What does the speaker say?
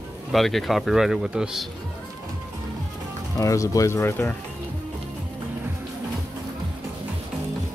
About to get copyrighted with this. Oh, there's a blazer right there.